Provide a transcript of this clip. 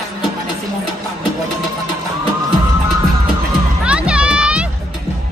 Okay.